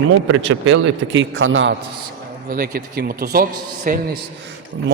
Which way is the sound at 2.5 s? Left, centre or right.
Right.